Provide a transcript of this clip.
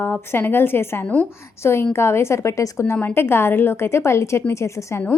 శనగలు చేశాను. సో ఇంకా అవే సరిపెట్టేసుకుందామంటే గారెల్లోకి అయితే పల్లి చట్నీ చేసేసాను.